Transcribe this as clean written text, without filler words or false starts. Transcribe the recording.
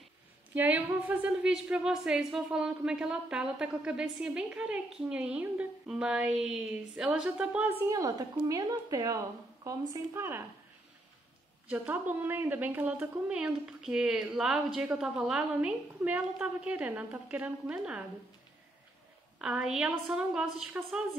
E aí eu vou fazendo vídeo pra vocês, vou falando como é que ela tá. Ela tá com a cabecinha bem carequinha ainda, mas ela já tá boazinha, ela tá comendo até, ó. Come sem parar. Já tá bom, né? Ainda bem que ela tá comendo, porque lá o dia que eu tava lá, ela nem comer ela tava querendo, ela não tava querendo comer nada. Aí ela só não gosta de ficar sozinha.